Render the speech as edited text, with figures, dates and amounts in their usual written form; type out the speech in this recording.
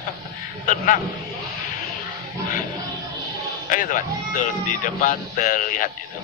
Tenang. Oke teman, terus di depan terlihat itu.